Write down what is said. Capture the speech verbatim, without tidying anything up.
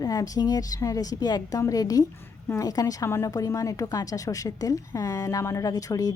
ঝিঙের রেসিপি একদম রেডি। এখানে সামান্য পরিমাণ একটু কাঁচা সর্ষের তেল নামানোর আগে ছড়িয়ে।